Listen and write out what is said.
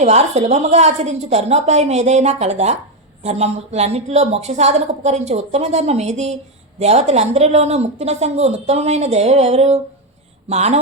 వారు సులభముగా ఆచరించు తరుణోపాయం ఏదైనా కలదా? ధర్మములన్నింటిలో మోక్ష సాధనకు ఉపకరించే ఉత్తమ ధర్మం ఏది? దేవతలందరిలోనూ ముక్తినసంగు ఉత్తమమైన దైవం ఎవరు? మానవ.